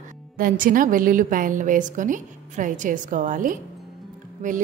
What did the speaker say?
దంచిన వెల్లుల్లిపాయలను వేసుకొని ఫ్రై చేసుకోవాలి.